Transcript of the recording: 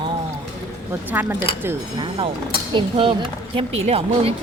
รสชาติมันจะจืดนะ เราปรุงเพิ่มเข้มปีเลยเหรอมึง?